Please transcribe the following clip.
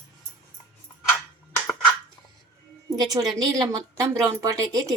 ఇంకా చూడండి, ఇలా మొత్తం బ్రౌన్ పార్ట్ అయితే.